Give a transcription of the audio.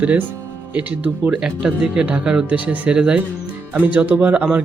Express. এটি দুপুর 1টার দিকে ঢাকার উদ্দেশ্যে ছেড়ে যায়। আমি যতবার আমার